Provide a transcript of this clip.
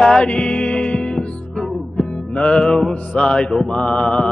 Arisco não sai do mar.